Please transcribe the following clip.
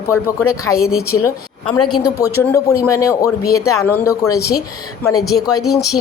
অল্প করে খাইয়ে দিচ্ছিল। আমরা কিন্তু প্রচণ্ড পরিমাণে ওর বিয়েতে আনন্দ করেছি, মানে যে কয়দিন ছিল।